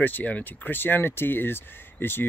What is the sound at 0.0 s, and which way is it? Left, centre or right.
Speech, left.